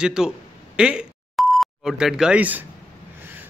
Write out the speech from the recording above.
तो ए about that guys.